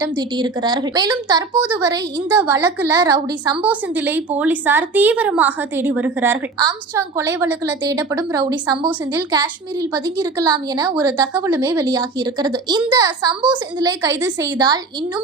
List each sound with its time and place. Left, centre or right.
0.2 s a woman's voice: centre
3.6 s a woman's voice: centre
10.9 s a woman's voice: centre